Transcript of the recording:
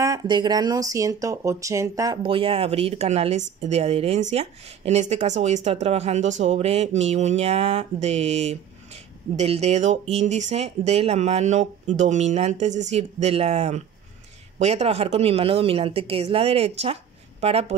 De grano 180 voy a abrir canales de adherencia. En este caso voy a estar trabajando sobre mi uña del dedo índice de la mano dominante, es decir, voy a trabajar con mi mano dominante, que es la derecha, para poder